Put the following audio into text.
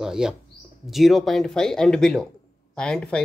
Yeah, 0.5 and below, 0.5.